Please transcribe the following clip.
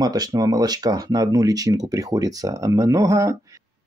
Маточного молочка на одну личинку приходится много.